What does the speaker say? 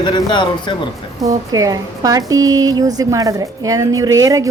5ರಿಂದ 6 ವರ್ಷ ಬರುತ್ತೆ. Okay, party ಯೂಸಿಗೆ ಮಾಡಿದ್ರೆ, ಯಾವ್ದು ನೀವು ರೇರಾಗಿ.